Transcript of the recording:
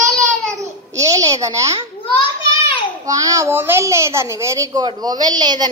ఏ లేదనా? Oval లేదని. Very good, vowel లేదని.